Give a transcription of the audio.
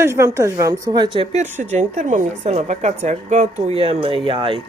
Cześć Wam, cześć Wam. Słuchajcie, pierwszy dzień Thermomixa na wakacjach. Gotujemy jajka.